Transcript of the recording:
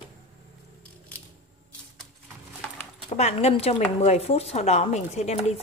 Các bạn ngâm cho mình 10 phút, sau đó mình sẽ đem đi.